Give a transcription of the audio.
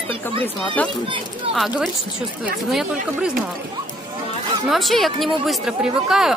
Только брызнула, так? А, говорит, что чувствуется, но я только брызнула. Но вообще я к нему быстро привыкаю.